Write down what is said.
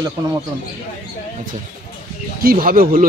কোনো মতন। আচ্ছা, কিভাবে হলো?